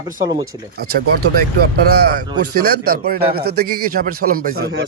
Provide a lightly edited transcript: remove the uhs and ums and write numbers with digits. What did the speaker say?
সাপের সলমও ছিল। আচ্ছা, গর্তটা একটু আপনারা করছিলেন, তারপর এটার ভিতর থেকে কি সাপের সলম পাইছেন?